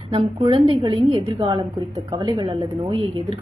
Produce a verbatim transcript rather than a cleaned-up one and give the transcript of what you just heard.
நம் குழந்தைகளின் எதிர்காலம் குறித்த கவலைகள் அல்லது நோயை எதிர்.